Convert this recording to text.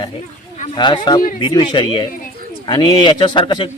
आहे. हा साप बिनविषारी आहे आणि याच्यासारखा.